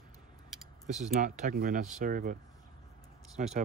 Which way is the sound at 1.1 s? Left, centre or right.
Right.